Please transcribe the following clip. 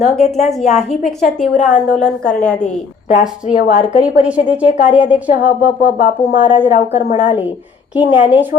न घेतल्यास याहीपेक्षा तीव्र आंदोलन करण्यात येईल. राष्ट्रीय वारकरी परिषदेचे कार्याध्यक्ष ह.भ.प. बापू महाराज रावकर म्हणाले की ज्ञानेश्वर.